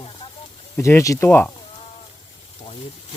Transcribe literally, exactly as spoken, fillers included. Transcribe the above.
Chỉ chỉ tua.